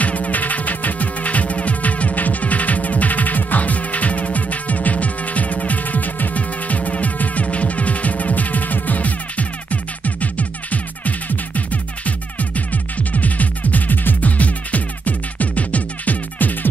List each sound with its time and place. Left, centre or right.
0.0 s music: left